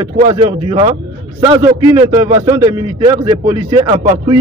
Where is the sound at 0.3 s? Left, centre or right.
Centre.